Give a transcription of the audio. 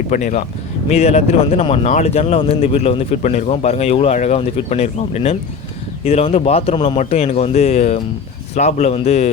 Fit பண்ணிடலாம். மீதி எல்லாத்துலையும் வந்து நம்ம 4 ஜன்னலை வந்து இந்த வீட்டில் வந்து ஃபிட் பண்ணியிருக்கோம். பாருங்கள் எவ்வளோ அழகாக வந்து ஃபிட் பண்ணியிருக்கோம் அப்படின்னு. இதில் வந்து பாத்ரூமில் மட்டும் எனக்கு வந்து ஸ்லாபில் வந்து.